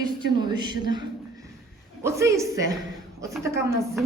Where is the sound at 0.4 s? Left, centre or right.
Centre.